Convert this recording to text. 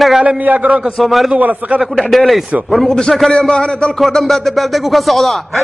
Nagaale miyaa garoonka Soomaalidu walasaqada ku dhex dheelayso? War Muqdisho kaliya maahane, dalkoo dhan baa dabaaldegu ka socdaa.